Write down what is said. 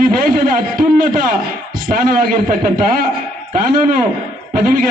ಈ ದೇಶದ ಅತ್ಯುನ್ನತ ಸ್ಥಾನವಾಗಿರ್ತಕ್ಕಂತಹ ಕಾನೂನು ಪದವಿಗೆ.